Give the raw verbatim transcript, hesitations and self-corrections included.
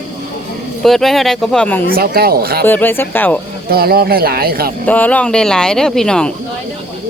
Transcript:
เปิดไว้เท่าใดก็พ่อมอง เศร้าเก้าครับ เปิดไว้สักเก้า ต่อรองได้หลายครับ ต่อรองได้หลายเด้อพี่น้อง